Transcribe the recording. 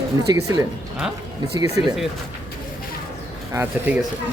নিচে গেছিলেন? হ্যাঁ। নিচে গেছিলেন? আচ্ছা, ঠিক আছে।